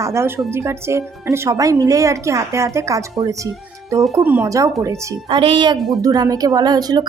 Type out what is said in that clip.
দাদাও সবজি কাটছে, মানে সবাই মিলেই আর কি হাতে হাতে কাজ করেছি। তো খুব মজাও করেছি। আর এই এক বুদ্ধুরামেকে বলা হয়েছিল।